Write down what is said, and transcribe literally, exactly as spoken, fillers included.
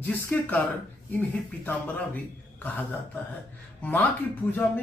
जिसके कारण इन्हें पीताम्बरा भी कहा जाता है। माँ की पूजा में।